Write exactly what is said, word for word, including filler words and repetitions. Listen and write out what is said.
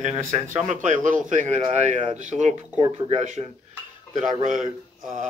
Innocent. So I'm gonna play a little thing that I, uh, just a little chord progression that I wrote. Uh,